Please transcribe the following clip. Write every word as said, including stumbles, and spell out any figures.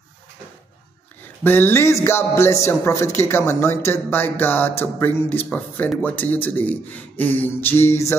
Believe God bless you. I'm Prophet Cake. I'm anointed by God to bring this prophetic word to you today. In Jesus'